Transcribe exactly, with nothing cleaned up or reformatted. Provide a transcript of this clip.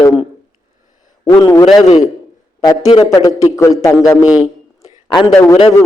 உன் உறவு பத்திரப்படுத்திக்கொள் தங்கமே. அந்த உறவு.